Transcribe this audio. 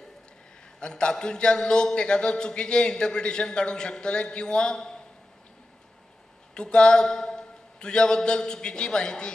आनी तातूंतल्यान लोक एखादो चुकीचें इंटरप्रिटेशन काडूंक शकतले किंवा तुका तुज्या बद्दल चुकीची म्हायती.